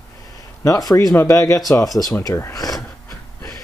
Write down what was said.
Not freeze my baguettes off this winter.